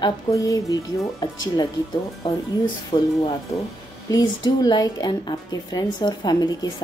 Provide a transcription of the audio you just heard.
आपको ये वीडियो अच्छी लगी तो और यूज़फुल हुआ तो please do like and आपके फ्रेंड्स और फैमिली के साथ।